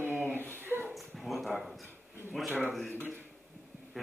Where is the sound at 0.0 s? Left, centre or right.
Right.